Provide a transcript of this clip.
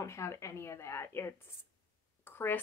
Have any of that. It's crisp.